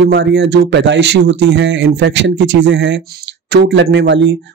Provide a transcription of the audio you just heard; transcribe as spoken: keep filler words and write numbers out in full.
बीमारियां जो पैदाइशी होती हैं, इन्फेक्शन की चीज़ें हैं, चोट लगने वाली।